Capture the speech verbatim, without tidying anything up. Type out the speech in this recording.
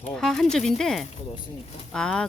파 한 줍인데. 더 넣었으니까. 아.